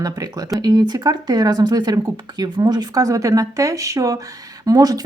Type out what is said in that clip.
Наприклад. І ці карти разом з лицарем кубків можуть вказувати на те, що можуть.